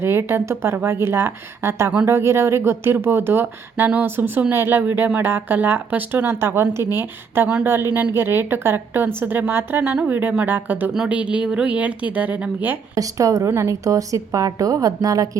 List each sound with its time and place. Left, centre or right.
0.0 s a woman's voice: right
9.8 s speech: centre
10.9 s a woman's voice: centre
13.0 s a woman's voice: right